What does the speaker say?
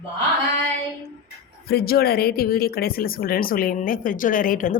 பாய். ஃப்ரிட்ஜோட rate video கடைசியில் சொல்கிறேன்னு சொல்லியிருந்தேன். ஃப்ரிட்ஜோட ரேட் வந்து